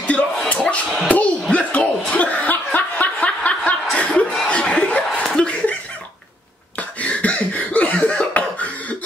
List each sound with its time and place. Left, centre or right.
0.5 s music: centre
1.0 s a sound: left
1.5 s chuckle: left
6.8 s cough: centre